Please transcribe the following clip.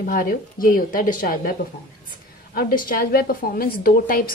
निभा रहे हो, यही होता है discharge by performance. अब discharge by performance दो टाइप्स।